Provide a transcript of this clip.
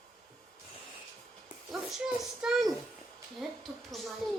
No przestań. Jak to prowadzi?